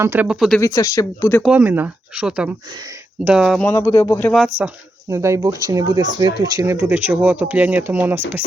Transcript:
Нам треба подивитися, ще буде коміна, що там. Да, можна буде обогріватися. Не дай Бог, чи не буде світу, чи не буде чого, отоплення, то можна спасти.